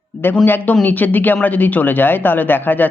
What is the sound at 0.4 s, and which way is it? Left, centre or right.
Speech, left.